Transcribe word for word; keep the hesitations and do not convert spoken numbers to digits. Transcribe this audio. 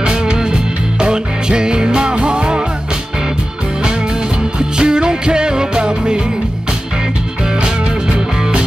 Unchain my heart, but you don't care about me.